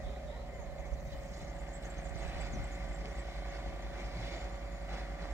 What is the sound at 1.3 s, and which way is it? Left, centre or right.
Vehicle, right.